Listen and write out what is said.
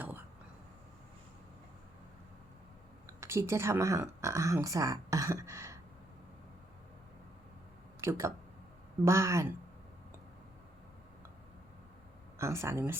คิดจะทำอหังสา เกี่ยวกับ บ้าน อสังหาริม